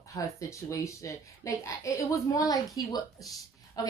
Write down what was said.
her situation. Like, it was more like he was... Okay,